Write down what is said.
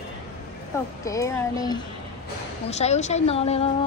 Tàu kế này. Muốn say ư say nó này.